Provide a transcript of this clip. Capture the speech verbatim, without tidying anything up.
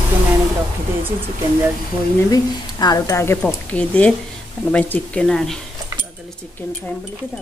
Chicken ଆଣିକି ରଖିଦେଇଛି, chicken ଯାଉଛି ଧୋଇ ନେବି। ଆଳୁଟା ଆଗେ ପକେଇଦିଏ ତାଙ୍କ ପାଇଁ। ଚିକେନ୍ ଆଣି ଲଗେଇଲି, ଚିକେନ୍ ଖାଇବି ବୋଲିକି।